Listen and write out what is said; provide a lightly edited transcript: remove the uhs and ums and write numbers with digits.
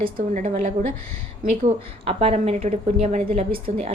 ఉండడం వల్ల కూడా మీకు అపారమైనటువంటి పుణ్యం అనేది లభిస్తుంది.